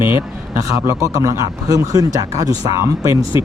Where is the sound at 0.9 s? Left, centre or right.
Right.